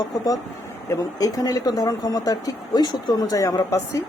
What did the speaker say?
কক্ষপথ এবং এইখানে ইলেকট্রন ধারণ ক্ষমতা ঠিক ওই সূত্র অনুযায়ী আমরা পাচ্ছি।